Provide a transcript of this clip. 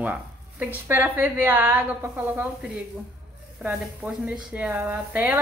Tem que esperar ferver a água para colocar o trigo, para depois mexer ela até ela.